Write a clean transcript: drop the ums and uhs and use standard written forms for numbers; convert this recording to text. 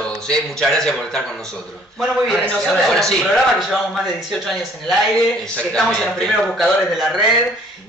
Todos, ¿eh? Muchas gracias por estar con nosotros. Bueno, muy bien, nosotros somos un programa que llevamos más de 18 años en el aire, que estamos en los primeros buscadores de la red.